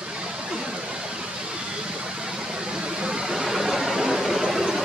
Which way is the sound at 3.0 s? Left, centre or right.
Centre.